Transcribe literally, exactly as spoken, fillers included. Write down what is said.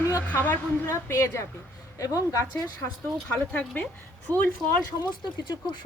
খাবার বন্ধুরা পেয়ে যাবে এবং গাছের স্বাস্থ্যও ভালো থাকবে, ফুল ফল সমস্ত কিছু খুব।